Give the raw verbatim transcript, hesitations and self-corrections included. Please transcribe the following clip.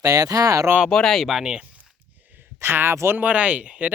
แต่ถ้ารอบ่ได้บาดนี้ ถ้าฝนบ่ได้เฮ็ด